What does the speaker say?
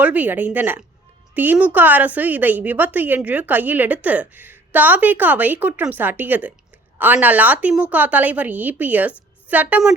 தோல்வியடைந்தன. திமுக அரசு இதை விபத்து என்று கையில் எடுத்து தவெகவை குற்றம் சாட்டியது. ஆனால் அதிமுக தலைவர் EPS சட்டமன்ற